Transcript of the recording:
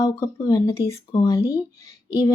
పావు కప్పు వెన్న తీసుకోవాలి. ఈ